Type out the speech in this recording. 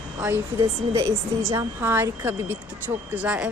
Ay, fidesini de isteyeceğim. Harika bir bitki, çok güzel.